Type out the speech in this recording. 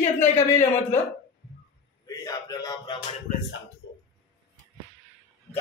येत नाही का बेल्यामधलं? मी आपल्याला प्रामाणिकपणे सांगतो.